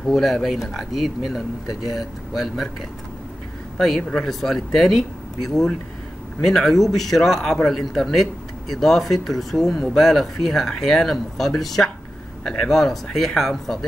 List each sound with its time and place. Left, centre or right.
0.0 s speech: centre
3.7 s speech: centre